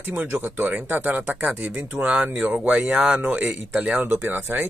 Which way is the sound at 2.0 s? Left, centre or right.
Centre.